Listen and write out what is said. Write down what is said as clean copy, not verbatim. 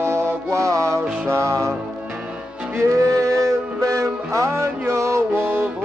Ogłasza śpiewem aniołów.